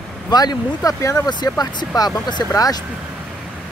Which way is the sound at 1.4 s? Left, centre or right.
Left.